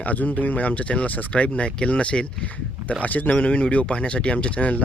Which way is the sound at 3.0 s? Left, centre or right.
Left.